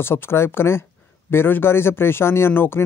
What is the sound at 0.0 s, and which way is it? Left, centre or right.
Speech, left.